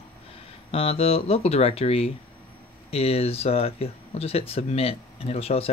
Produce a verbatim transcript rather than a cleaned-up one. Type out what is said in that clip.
Uh, the local directory is, uh, if you, we'll just hit submit and it'll show us.